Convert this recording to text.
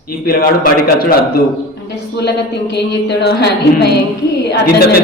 ఈ పిల్లగాడు బడికచ్చుడు అద్దు. అంటే స్కూల్లో ఇంకేం చేస్తాడో అని భయంకి. ఇంత.